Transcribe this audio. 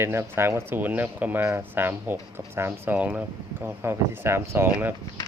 นะครับ3กับ0นะครับก็มา36กับ32นะครับก็เข้าไปที่32นะครับ